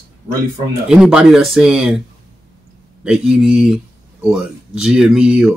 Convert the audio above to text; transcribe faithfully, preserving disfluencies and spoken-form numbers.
Really from the Anybody that's saying they E B or G M E or